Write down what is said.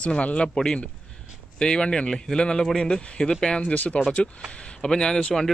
നല്ല പൊടിയുണ്ട്. ഈ വണ്ടിയുണ്ടല്ലേ, ഇതിൽ നല്ല പൊടിയുണ്ട്. ഇതിപ്പോൾ ഞാൻ ജസ്റ്റ് തുടച്ചു. അപ്പോൾ ഞാൻ ജസ്റ്റ് വണ്ടി.